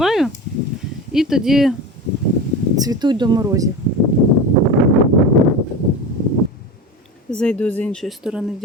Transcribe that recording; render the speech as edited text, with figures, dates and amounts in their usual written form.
І тоді цвітуть до морозів. Зайду з іншої сторони.